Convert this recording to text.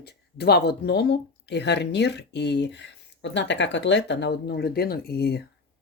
Два в одному, і гарнір, і одна така котлета на одну людину, і.